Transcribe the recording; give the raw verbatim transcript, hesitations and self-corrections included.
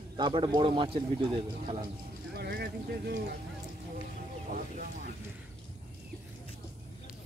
তারপরে একটা বড় মাছের ভিডিও দেবে খেলানো।